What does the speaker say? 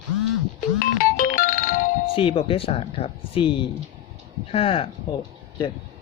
4บวกด้วย3ครับ4 5 6 7